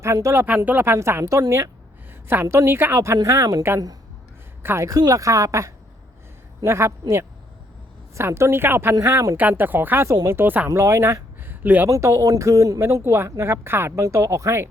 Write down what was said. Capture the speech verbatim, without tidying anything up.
พันต้นละพันต้นละพันสามต้นเนี้ย สามต้นนี้ก็เอาพันห้าเหมือนกัน ขายครึ่งราคาไป นะครับ เนี่ย สามต้นนี้ก็เอาพันห้าเหมือนกันแต่ขอค่าส่งบางโตสามร้อยนะ เหลือบางโตโอนคืนไม่ต้องกลัวนะครับ ขาดบางโตออกให้